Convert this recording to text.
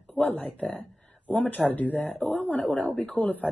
Oh, I like that. Oh, I'm gonna try to do that. Oh, that would be cool if I